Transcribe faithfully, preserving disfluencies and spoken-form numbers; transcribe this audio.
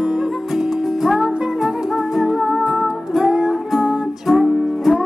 Counting every mile of railroad track.